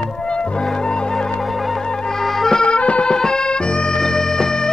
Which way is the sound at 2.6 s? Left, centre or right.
Left.